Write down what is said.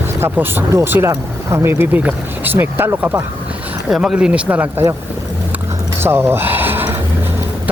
Tapos 12 lang ang may bibigay. Smek, talo ka pa. Kaya maglinis na lang tayo. So,